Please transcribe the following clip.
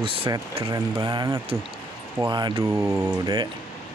Buset, keren banget tuh. Waduh, Dek.